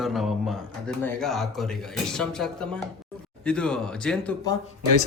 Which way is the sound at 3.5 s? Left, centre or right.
Centre.